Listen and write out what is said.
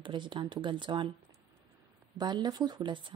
ፕሬዚዳንቱ ገልጸዋል። ባለፉት 2